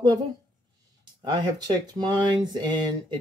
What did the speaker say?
Level. I have checked mines and it